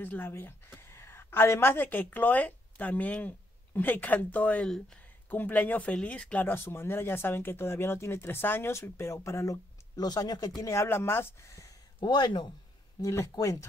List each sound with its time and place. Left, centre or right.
0.0 s a woman's voice: left
4.6 s speech: centre
5.3 s speech: left
6.4 s speech: left
9.9 s speech: left
10.7 s speech: left
13.0 s speech: left